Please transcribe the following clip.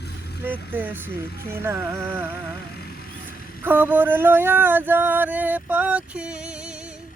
লিখতে শিখি না। খবর লয়া যারে পাখি।